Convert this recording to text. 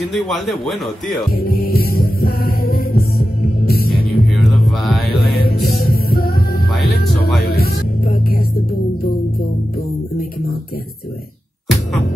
Siendo igual de bueno, tío. Can you hear the violence? Violence o violence? Broadcast the boom, boom, boom, boom, and make 'em all dance to it.